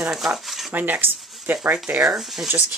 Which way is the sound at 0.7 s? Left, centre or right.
Right.